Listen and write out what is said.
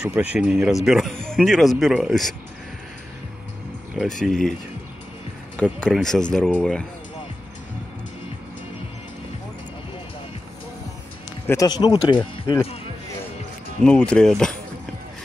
Прошу прощения, не разбираюсь. Офигеть. Как крыса здоровая. Это ж нутрия. Или... Нутрия, да.